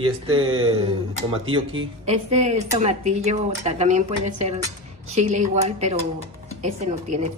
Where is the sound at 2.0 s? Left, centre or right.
Right.